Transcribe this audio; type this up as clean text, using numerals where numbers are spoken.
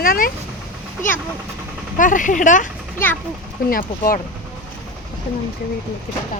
എന്നാന്ന് പറയടാ. കുഞ്ഞാപ്പു പോടണം. അപ്പം നമുക്ക് വീട്ടിലേക്ക്.